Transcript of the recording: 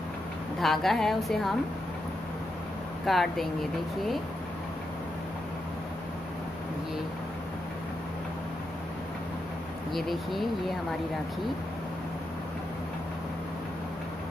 धागा है उसे हम काट देंगे। देखिए ये देखिए, ये हमारी राखी।